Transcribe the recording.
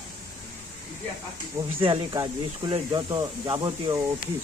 Officially কাজ, স্কুলের যত যাবতীয় অফিস।